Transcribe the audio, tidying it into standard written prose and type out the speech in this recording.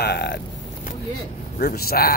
Oh, yeah. Riverside.